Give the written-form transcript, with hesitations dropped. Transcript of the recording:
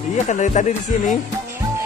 Iya kan dari tadi di sini.